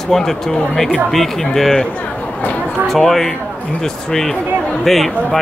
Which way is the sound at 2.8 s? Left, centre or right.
Centre.